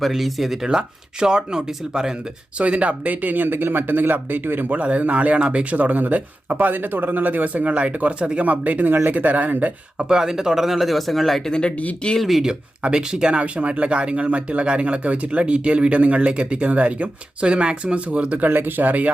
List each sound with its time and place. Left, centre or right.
0.1 s speech: centre
2.6 s speech: right
4.7 s speech: right
8.9 s speech: right
10.0 s speech: centre
11.4 s speech: centre
13.0 s speech: centre
13.4 s speech: right
16.6 s speech: right
18.4 s speech: right